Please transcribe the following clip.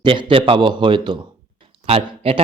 দেখতে পাবো হয়তো। আর এটা।